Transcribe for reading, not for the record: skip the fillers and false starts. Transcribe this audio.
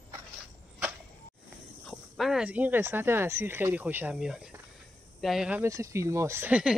خب من از این قسمت مسیر خیلی خوشم میاد، دقیقا مثل فیلم هاست.